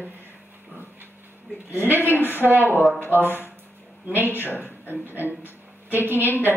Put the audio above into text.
living forward of nature and taking in that.